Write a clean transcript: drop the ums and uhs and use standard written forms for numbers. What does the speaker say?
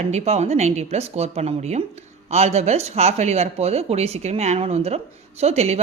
கண்டிப்பாக வந்து 90+ ஸ்கோர் பண்ண முடியும். All the best. Half yearly வரப்போது, கூடிய சீக்கிரமே ஆனுவல் வந்துடும். ஸோ தெளிவாக.